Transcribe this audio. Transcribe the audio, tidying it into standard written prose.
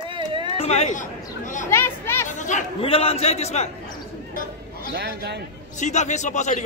है मिडल हान्छ है त्यसमा, सिधा फेसमा पछाडि।